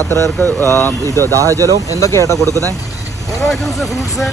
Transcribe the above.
യാത്രകർക്ക് ഇത് ദാഹജലവും എന്തൊക്കെയായിട്ടാ കൊടുക്കുന്നത്? ഓരോ ഐറ്റംസ്, ഫ്രൂട്ട്സ്.